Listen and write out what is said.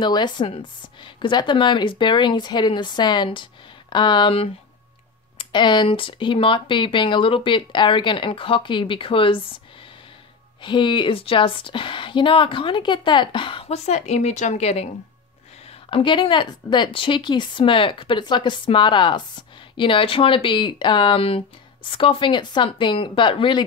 The lessons, because at the moment he's burying his head in the sand, and he might be being a little bit arrogant and cocky because he is just, you know, I kind of get that, what's that image I'm getting? I'm getting that cheeky smirk, but it's like a smart ass, you know, trying to be scoffing at something, but really